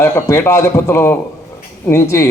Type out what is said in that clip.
యొక్క పీఠాధిపతుల నుంచి.